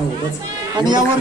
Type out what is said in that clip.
आणि यावर.